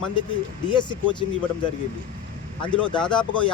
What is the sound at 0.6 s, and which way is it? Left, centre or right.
Speech, centre.